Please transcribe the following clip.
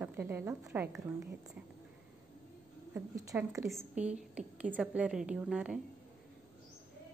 आपल्याला याला फ्राय करून घ्यायचं आहे. अगदी छान क्रिस्पी टिक्कीज आपल्या रेडी होणार आहे.